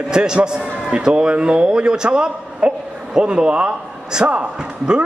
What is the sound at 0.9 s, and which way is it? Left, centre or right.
A man's voice, right.